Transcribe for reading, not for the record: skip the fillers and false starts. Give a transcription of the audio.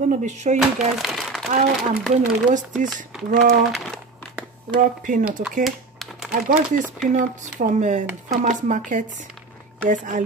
Going to be showing you guys how I'm going to roast this raw peanut. Okay, I got this peanut from farmers market. Yes, I